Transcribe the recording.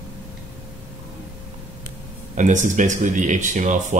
And this is basically the HTML